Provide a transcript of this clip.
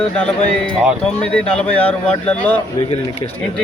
49, 46 వార్డులలో ఇంటి.